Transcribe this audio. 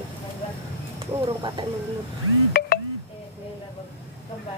Urung patek murmur.